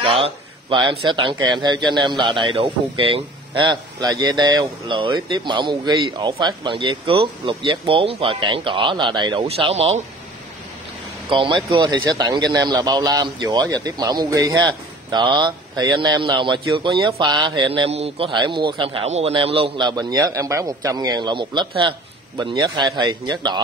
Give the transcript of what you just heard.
Đó, và em sẽ tặng kèm theo cho anh em là đầy đủ phụ kiện ha, là dây đeo, lưỡi, tiếp mở Mugi, ổ phát bằng dây cước, lục giác 4 và cản cỏ là đầy đủ 6 món. Còn máy cưa thì sẽ tặng cho anh em là bao lam, dũa và tiếp mở Mugi ha. Đó, thì anh em nào mà chưa có nhớt pha thì anh em có thể mua tham khảo mua bên em luôn, là bình nhớt em bán 100.000 loại 1 lít ha. Bình nhớt 2 thì, nhớt đỏ.